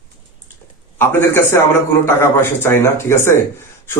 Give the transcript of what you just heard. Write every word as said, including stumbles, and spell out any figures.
আপনাদের কাছে আমরা কোনো টাকা পয়সা চাই না, ঠিক আছে?